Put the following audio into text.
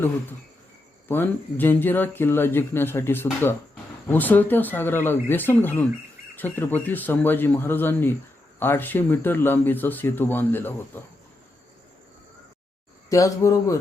होतं. पण जंजिरा किल्ला जिंकण्यासाठी सुद्धा उसळत्या सागराला व्यसन घालून छत्रपती संभाजी महाराजांनी 800 मीटर लांबीचा सेतू बांधलेला होता. त्याचबरोबर.